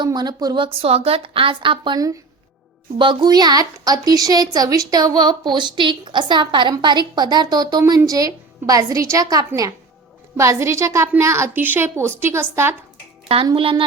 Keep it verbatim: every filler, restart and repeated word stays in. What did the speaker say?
मनपूर्वक स्वागत. आज आपण बघूयात अतिशय चविष्ट व पौष्टिक असा पारंपरिक पदार्थ, तो म्हणजे बाजरीच्या कापण्या. बाजरीच्या कापण्या अतिशय पौष्टिक असतात. लहान मुलांना.